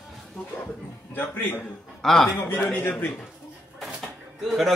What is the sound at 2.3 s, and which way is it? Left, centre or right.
Speech, left.